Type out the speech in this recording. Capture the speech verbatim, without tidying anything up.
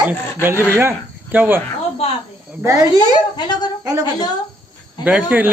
Bell जी भैया क्या हुआ? ओ बाप रे, बैल जी हेलो करो, हेलो हेलो। बैठ के।